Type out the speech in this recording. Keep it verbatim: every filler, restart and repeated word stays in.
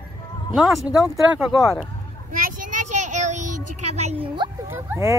Nossa, me dá um tranco agora. Imagina eu ir de cavalinho. É.